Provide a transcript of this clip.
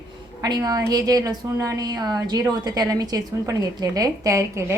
आणि हे जे लसूण आणि जिरं होतं त्याला मी चेचून पण घेतलेलं आहे, तयार केलं आहे.